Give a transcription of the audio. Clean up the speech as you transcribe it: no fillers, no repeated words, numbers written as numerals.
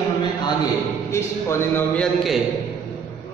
हमें आगे इस पॉलिनोमियल के।